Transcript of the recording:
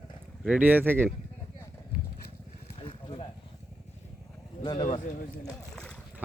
Ready হয়ে থাকেন।